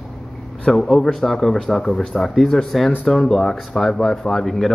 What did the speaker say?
So overstock, overstock, overstock. These are sandstone blocks, 5x5. You can get